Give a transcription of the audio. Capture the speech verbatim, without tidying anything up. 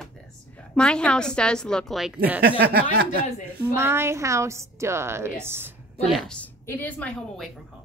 This, you guys. My house does look like this. No, mine doesn't. But, My house does. Yeah. But Yes. It is my home away from home.